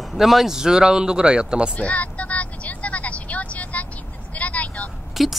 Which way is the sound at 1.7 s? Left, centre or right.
Left.